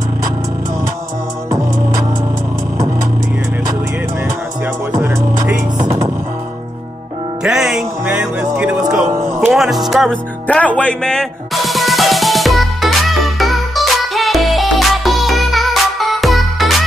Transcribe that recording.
But yeah, that's really it, man. I'll see y'all boys later. Peace. Gang, man. Let's get it. Let's go. 400 subscribers that way, man.